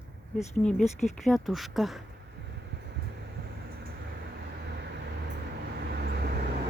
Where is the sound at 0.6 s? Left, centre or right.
Centre.